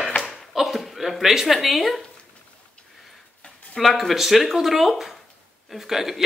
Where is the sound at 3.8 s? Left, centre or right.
Centre.